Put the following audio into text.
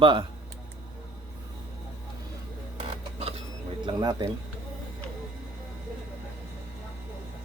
Ba? Wait lang natin.